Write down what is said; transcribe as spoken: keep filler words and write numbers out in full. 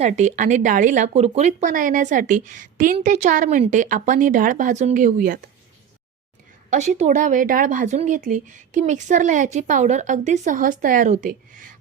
आणि डाळीला कुरकुरीतपणा येण्यासाठी तीन ते चार मिनिटे आपण ही डाळ भाजून घेऊयात. अशी थोडा वेळ डाळ भाजून घेतली की मिक्सरला याची पावडर अगदी सहज तयार होते.